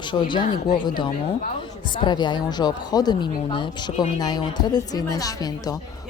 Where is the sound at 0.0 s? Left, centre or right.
Centre.